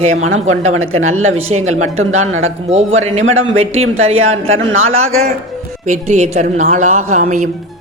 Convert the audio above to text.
மனம் கொண்டவனுக்கு நல்ல விஷயங்கள் மட்டும்தான் நடக்கும். ஒவ்வொரு நிமிடம் வெற்றியும் தரும் நாளாக, வெற்றியை தரும் நாளாக அமையும்.